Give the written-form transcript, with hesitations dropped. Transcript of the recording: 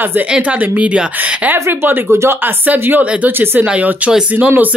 As they enter the media, everybody go just accept Yul Edochie say na your choice. You no know say.